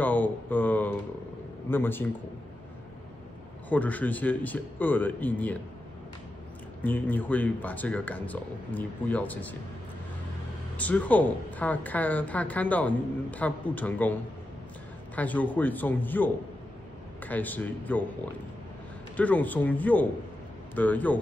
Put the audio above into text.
要那么辛苦，或者是一些恶的意念，你会把这个赶走，你不要这些。之后他看到他不成功，他就会从右开始诱惑你。这种从右的诱。